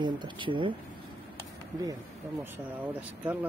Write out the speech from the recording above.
Che, ¿eh? Bien, vamos ahora a secarla.